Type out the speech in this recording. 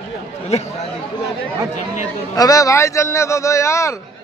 अबे भाई चलने तो दो यार।